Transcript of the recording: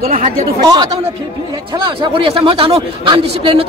তাৰমানে খেলা কৰি আছে, মই জানো আনডিচিপ্লিনত।